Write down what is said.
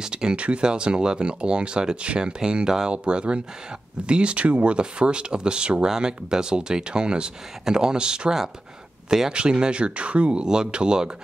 In 2011, alongside its champagne dial brethren, these two were the first of the ceramic bezel Daytonas, and on a strap, they actually measure true lug-to-lug.